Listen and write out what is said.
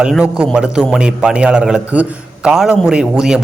பல்நோக்கு மருத்துவமனை பணியாளர்களுக்கு காலமுறை ஊதியம்.